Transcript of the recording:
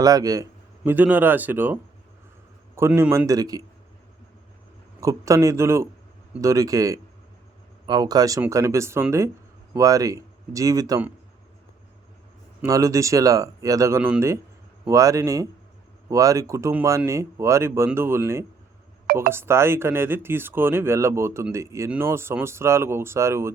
అలాగే మిథున రాశిలో కొన్ని మందికి గుప్త నిధులు దొరికే అవకాశం కనిపిస్తుంది. వారి జీవితం నలుదిశలా ఎదగనుంది. వారిని, వారి కుటుంబాన్ని, వారి బంధువుల్ని ఒక స్థాయికి అనేది తీసుకొని వెళ్ళబోతుంది. ఎన్నో సంవత్సరాలకు ఒకసారి.